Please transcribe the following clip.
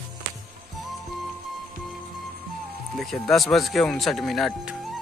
देखिए 10:59।